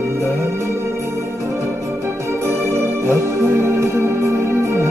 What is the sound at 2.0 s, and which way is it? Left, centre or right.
Music, right.